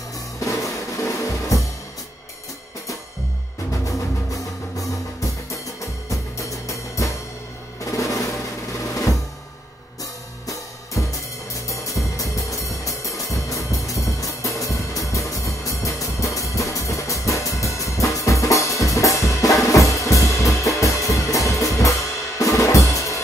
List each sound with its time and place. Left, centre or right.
0.4 s music: left
3.8 s music: left
7.8 s drum: left
10.4 s music: left
22.4 s drum kit: left